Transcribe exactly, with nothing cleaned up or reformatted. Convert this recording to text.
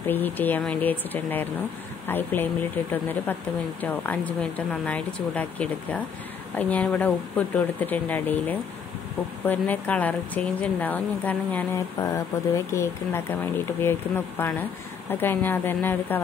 Pre heat ചെയ്യാൻ വേണ്ടി വെച്ചിട്ടുണ്ടായിരുന്നു. ഹൈ ഫ്ലെയിമിലിട്ടിട്ടൊന്നൊരു പത്ത് മിനിറ്റോ അഞ്ച് മിനിറ്റോ നന്നായിട്ട് ചൂടാക്കിയെടുക്കുക. അത് ഞാനിവിടെ ഉപ്പ് ഇട്ട് കൊടുത്തിട്ടുണ്ട് അടിയിൽ. ഉപ്പിന്റെ കളർ ചേഞ്ച് ഉണ്ടാവും, കാരണം ഞാൻ പൊതുവെ കേക്ക് ഉണ്ടാക്കാൻ വേണ്ടിയിട്ട് ഉപയോഗിക്കുന്ന ഉപ്പാണ്. അത് കഴിഞ്ഞാൽ അത് തന്നെ ഒരു കവർ.